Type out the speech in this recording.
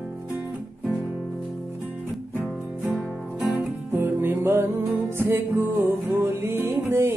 पर्ने मान्छेको बोली नै।